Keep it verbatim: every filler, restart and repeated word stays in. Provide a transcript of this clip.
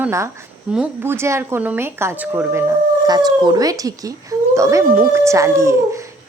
না মুখ বুজে আর কোনো মেয়ে কাজ করবে না, কাজ করবে ঠিকই, তবে মুখ চালিয়ে।